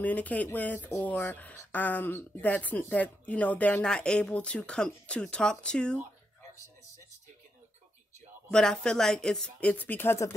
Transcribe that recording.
Communicate with, or that you know, they're not able to come to talk to. But I feel like it's because of